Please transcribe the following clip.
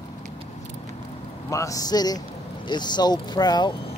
My city is so proud.